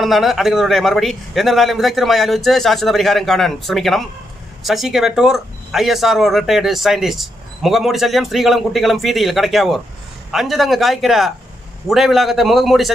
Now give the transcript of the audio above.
ആണെന്നാണ് അധികൃതരുടെ മറുപടി. എന്നിരുന്നാലും വിദഗ്ധരുമായി ആലോചിച്ച് ശാശ്വത പരിഹാരം കാണാൻ ശ്രമിക്കണം. Sasi K Vettoor, ISRO retired scientist. മുഖംമൂടി ശല്യം, സ്ത്രീകളും കുട്ടികളും ഭീതിയിൽ. കടയ്ക്കാവൂർ. അഞ്ചുതെങ്ങ് കായ്ക്കര ഉടയവിളാകത്ത് മുഖംമൂടി.